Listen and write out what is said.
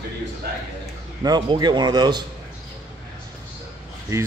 Videos of that yet. Nope, we'll get one of those. He's